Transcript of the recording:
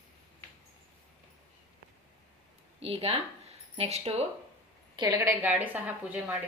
ಈಗ ನೆಕ್ಸ್ಟು ಕೆಳಗಡೆ ಗಾಡಿ ಸಹ ಪೂಜೆ ಮಾಡಿ.